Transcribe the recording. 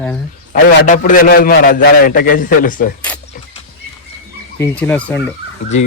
అది పడ్డప్పుడు తెలియదు మా రజాల ఎంటకేసి తెలుస్తుంది. పింఛన్ వస్తుండే.